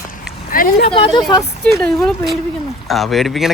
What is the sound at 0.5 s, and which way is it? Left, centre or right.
Speech, left.